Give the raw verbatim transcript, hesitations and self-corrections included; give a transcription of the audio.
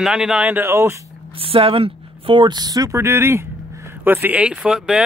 ninety-nine to oh seven Ford Super Duty with the eight foot bed.